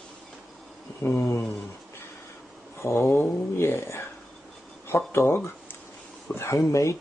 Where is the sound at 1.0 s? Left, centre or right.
Left.